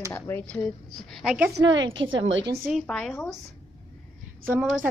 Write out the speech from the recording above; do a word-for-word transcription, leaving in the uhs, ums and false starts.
That way too. I guess you know in case of emergency, fire hose. Some of us have.